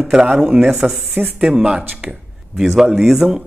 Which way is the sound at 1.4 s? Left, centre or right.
Centre.